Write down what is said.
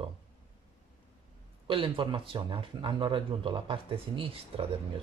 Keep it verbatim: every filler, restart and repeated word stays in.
Quelle informazioni hanno raggiunto la parte sinistra del mio.